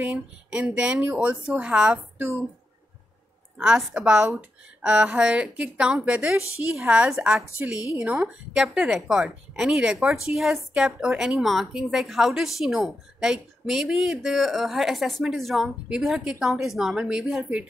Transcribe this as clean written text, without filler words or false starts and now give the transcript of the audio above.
And then you also have to ask about her kick count, whether she has actually, kept a record, any record she has kept or any markings. Like, how does she know? Like, maybe her assessment is wrong, maybe her kick count is normal, maybe her